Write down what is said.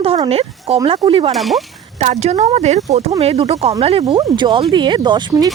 ধরনের কমলা কুলি বানাবো। তার জন্য আমাদের প্রথমে দুটো কমলা লেবু জল দিয়ে 10 মিনিট।